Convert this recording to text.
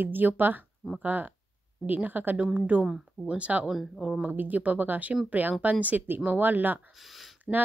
Video pa maka di na kakadumdum ug unsaon or mag-video pa ba ka. Syempre ang pansit di mawala na.